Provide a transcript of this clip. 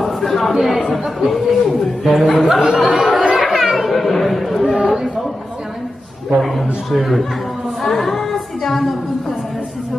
Bottom of the steering. Ah, si danno appunto.